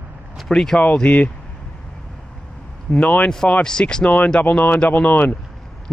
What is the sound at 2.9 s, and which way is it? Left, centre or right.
Speech, left.